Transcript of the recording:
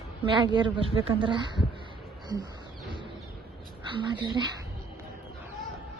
ಮ್ಯಾಗೇರು ಬರ್ಬೇಕಂದ್ರೆ ಅಮ್ಮ ದೇವ್ರೆ.